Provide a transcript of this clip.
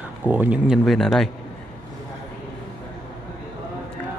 của những nhân viên ở đây.